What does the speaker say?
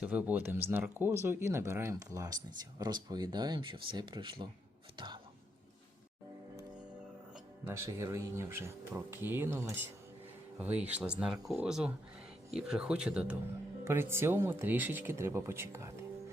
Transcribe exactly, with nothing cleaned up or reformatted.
Виводимо з наркозу і набираємо власницю. Розповідаємо, що все пройшло вдало. Наша героїня вже прокинулась, вийшла з наркозу і вже хоче додому. При цьому трішечки треба почекати.